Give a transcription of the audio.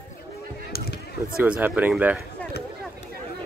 Let's see what's happening there.